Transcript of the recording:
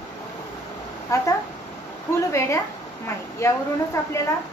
आता फुलवेड्या माई यावरूनच आपल्याला.